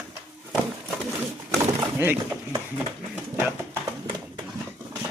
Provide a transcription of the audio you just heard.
Hey.